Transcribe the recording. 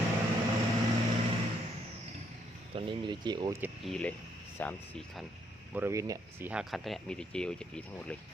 ตอนนี้มีแต่ JO 7E เลย3-4 คัน บริเวณเนี้ย4-5 คันตอนเนี้ยมีแต่ JO 7E ทั้งหมดเลย